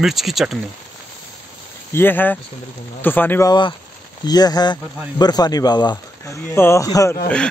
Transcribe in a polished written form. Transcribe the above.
मिर्च की चटनी। ये है तूफानी बाबा, ये है बर्फानी बाबा और।